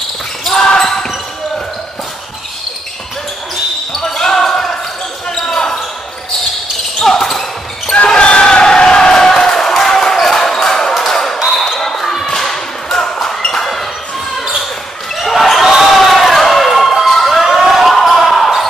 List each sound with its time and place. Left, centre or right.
0.5 s basketball bounce: centre
4.0 s basketball bounce: centre
7.0 s basketball bounce: centre
8.1 s a sound: left
11.5 s basketball bounce: centre
13.6 s a sound: centre
15.1 s basketball bounce: centre
17.1 s a sound: centre
17.9 s basketball bounce: centre